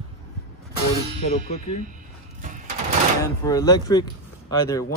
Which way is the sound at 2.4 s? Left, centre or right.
Right.